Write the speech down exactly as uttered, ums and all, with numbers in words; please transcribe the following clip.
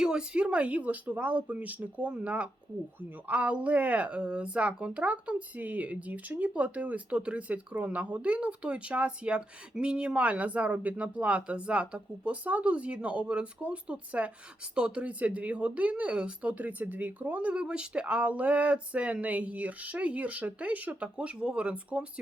І ось фірма її влаштувала помічником на кухню. Але е, за контрактом цій дівчині платили сто тридцять крон на годину, в той час як мінімальна заробітна плата за таку посаду, згідно overenskomst у, це сто тридцять дві години, сто тридцять дві крони, вибачте, але це не гірше. Гірше те, що також в overenskomst і.